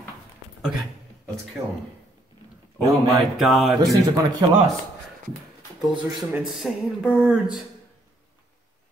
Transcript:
Okay. Let's kill them. Oh my god, dude. Those things are gonna kill us. Those are some insane birds.